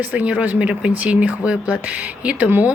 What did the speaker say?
Розміри пенсійних виплат, і тому.